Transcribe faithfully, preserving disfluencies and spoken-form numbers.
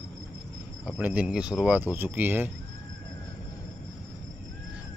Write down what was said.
अपने दिन की शुरुआत हो चुकी है।